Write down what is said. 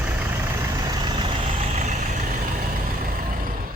(no speech)